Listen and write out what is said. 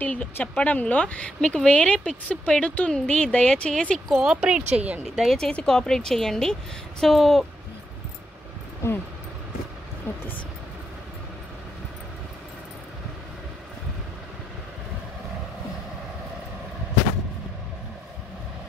చెప్పడంలో మీకు వేరే పిక్స్ పెడుతుంది. దయచేసి కోఆపరేట్ చేయండి, దయచేసి కోఆపరేట్ చేయండి. So okay sir.